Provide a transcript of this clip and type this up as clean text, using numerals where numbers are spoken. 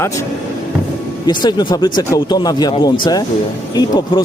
Jesteśmy w fabryce Kołtona w Jabłonce i po prostu.